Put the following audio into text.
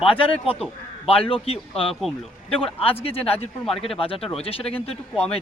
বাজারে কত বাড়লো কি কমলো? দেখুন, আজকে যে নাজিরপুর মার্কেটে বাজারটা রয়েছে সেটা কিন্তু একটু কমে।